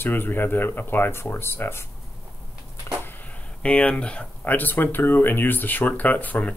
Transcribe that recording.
Is we had the applied force, F. And I just went through and used the shortcut from